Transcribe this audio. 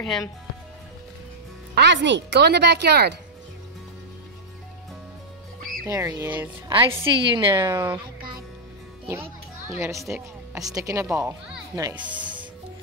Him. Osney, go in the backyard. There he is. I see you now. You got a stick? A stick and a ball. Nice.